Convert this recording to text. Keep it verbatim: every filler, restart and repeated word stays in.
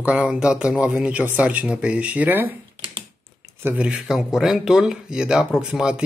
Deocamdată nu avem nicio sarcină pe ieșire. Să verificăm curentul, e de aproximativ.